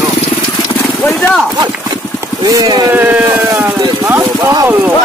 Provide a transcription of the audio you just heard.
Woi, dah.